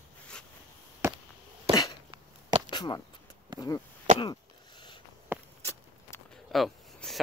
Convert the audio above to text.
Come on. Oh.